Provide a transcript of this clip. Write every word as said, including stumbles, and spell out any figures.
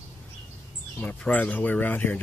I'm gonna pry the whole way around here and